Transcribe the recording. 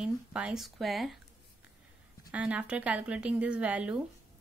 Pi square, and after calculating this value,